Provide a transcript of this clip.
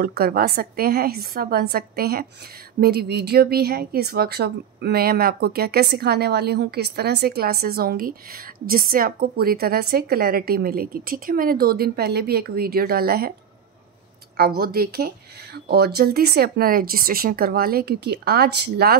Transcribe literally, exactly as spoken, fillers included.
करवा सकते हैं, हिस्सा बन सकते हैं। मेरी वीडियो भी है कि इस वर्कशॉप में मैं आपको क्या क्या सिखाने वाली हूँ, किस तरह से क्लासेस होंगी, जिससे आपको पूरी तरह से क्लैरिटी मिलेगी। ठीक है, मैंने दो दिन पहले भी एक वीडियो डाला है, आप वो देखें और जल्दी से अपना रजिस्ट्रेशन करवा लें, क्योंकि आज लास्ट।